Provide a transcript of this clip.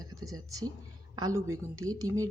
দেখাতে যাচ্ছি আলু বেগুন দিয়ে ডিমের।